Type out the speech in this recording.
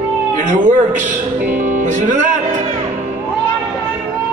And it works. Listen to that.